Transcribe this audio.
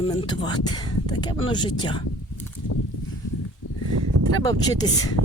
Експериментувати. Таке воно життя. Треба вчитись.